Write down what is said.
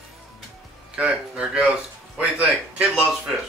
Okay, there it goes. What do you think? Kid loves fish.